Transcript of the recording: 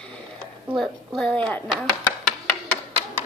Liliana.